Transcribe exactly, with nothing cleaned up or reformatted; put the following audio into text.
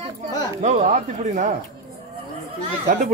No Aarthi புடினா தட்டு.